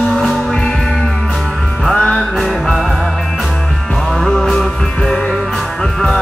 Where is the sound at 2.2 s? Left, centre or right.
Centre.